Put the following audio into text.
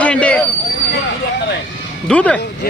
झेंडे दूध.